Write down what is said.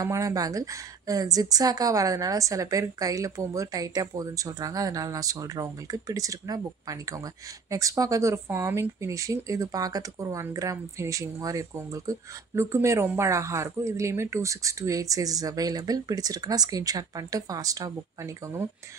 Bangle ஜிக்ஸாக்காக வரதுனால சில பேருக்கு கையில் போகும்போது டைட்டாக போகுதுன்னு சொல்கிறாங்க. அதனால் நான் சொல்கிறேன், உங்களுக்கு பிடிச்சிருக்குன்னா புக் பண்ணிக்கோங்க. நெக்ஸ்ட் பார்க்கறது ஒரு ஃபார்மிங் ஃபினிஷிங். இது பார்க்கறதுக்கு ஒரு 1 கிராம் ஃபினிஷிங் மாதிரி இருக்கும். உங்களுக்கு லுக்குமே ரொம்ப அழகாக இருக்கும். இதுலேயுமே 2628 sizes available. பிடிச்சிருக்குன்னா ஸ்க்ரீன்ஷாட் பண்ணிட்டு ஃபாஸ்ட்டாக புக் பண்ணிக்கோங்க.